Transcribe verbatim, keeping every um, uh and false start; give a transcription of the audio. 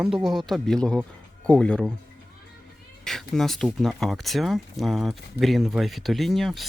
Лавандового та білого кольору. Наступна акція Greenway Фітолінія.